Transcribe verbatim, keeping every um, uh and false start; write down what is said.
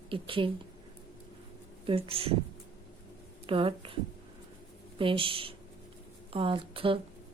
iki, üç, dört, beş, altı.